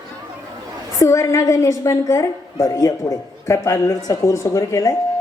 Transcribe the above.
सुवर्णा गणेश बनकर. बरं, या पुढे. काय पार्लरचा कोर्स वगैरे केलाय?